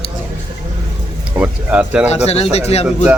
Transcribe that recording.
আমার channel channel দেখলে আমি।